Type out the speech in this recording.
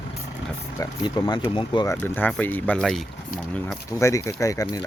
นะครับก็อีกประมาณชั่วโมงกว่าก็เดินทางไปอีกบ้านไร่อีกหม่องหนึงครับสงสัยที่ใกล้ๆกันนี่แหละ